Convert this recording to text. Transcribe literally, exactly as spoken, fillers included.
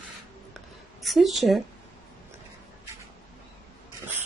Sizce?